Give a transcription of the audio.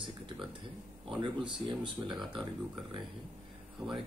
से कटिबद्ध है। ऑनरेबल सीएम इसमें लगातार रिव्यू कर रहे हैं। हमारे।